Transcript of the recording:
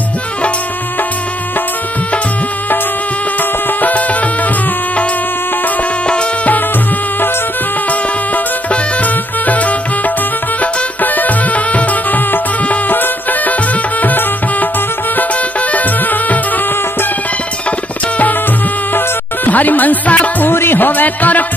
हरी मनसा पूरी होवे तोर।